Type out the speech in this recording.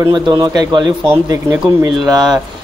में दोनों का इक्वली फॉर्म देखने को मिल रहा है।